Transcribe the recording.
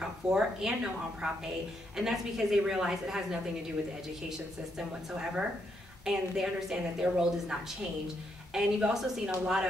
Prop 4 and no on Prop 8, and that's because they realize it has nothing to do with the education system whatsoever, and they understand that their role does not change. And you've also seen a lot